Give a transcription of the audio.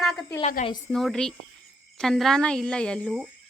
ಕಾಣಕತ್ತಿಲ್ಲ guys, ನೋಡ್ರಿ, ಚಂದ್ರಾನ ಇಲ್ಲ ಎಲ್ಲೂ.